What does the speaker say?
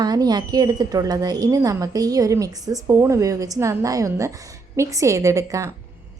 പാനിയാക്കി എടുത്തിട്ടുള്ളത്. ഇനി നമുക്ക് ഈ ഒരു മിക്സ് സ്പൂൺ ഉപയോഗിച്ച് നന്നായി ഒന്ന് മിക്സ് ചെയ്തെടുക്കാം.